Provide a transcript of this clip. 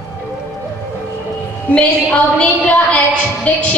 Miss Avnindra H. Dikshit.